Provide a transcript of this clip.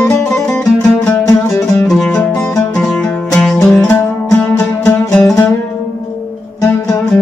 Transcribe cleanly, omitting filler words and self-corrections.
(no speech)